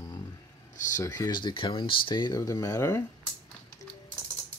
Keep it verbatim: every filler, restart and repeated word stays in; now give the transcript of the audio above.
So here's the current state of the matter.